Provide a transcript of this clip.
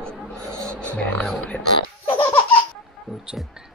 Maya na ulit. Go check.